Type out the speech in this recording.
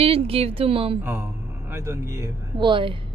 Didn't give to Mom. Oh, I don't give. Why?